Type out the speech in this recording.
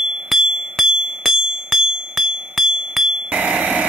(no speech)